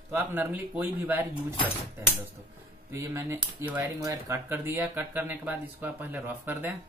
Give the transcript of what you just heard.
तो आप नॉर्मली कोई भी वायर यूज कर सकते हैं दोस्तों। तो ये मैंने ये wiring wire cut कर दिया। कट करने के बाद इसको आप पहले रफ कर दें।